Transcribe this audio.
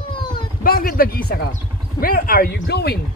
Bakit nag-iisa ka? Where are you going?